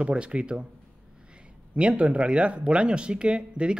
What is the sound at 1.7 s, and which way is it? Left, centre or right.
Speech, right.